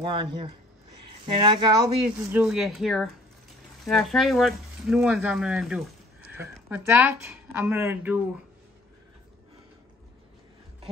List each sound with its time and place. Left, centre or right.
0.0 s speech: centre